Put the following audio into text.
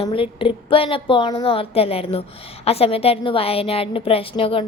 നമ്മൾ ട്രിപ്പ് തന്നെ പോകണമെന്ന് ഓർത്തല്ലായിരുന്നു. ആ സമയത്തായിരുന്നു വയനാടിന് പ്രശ്നമൊക്കെ.